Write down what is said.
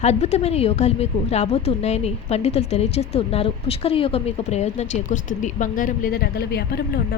అద్భుతమైన యోగాలు మీకు రాబోతున్నాయని పండితులు తెలియజేస్తూ ఉన్నారు. పుష్కర యోగం మీకు ప్రయోజనం చేకూరుస్తుంది. బంగారం లేదా నగల వ్యాపారంలో ఉన్న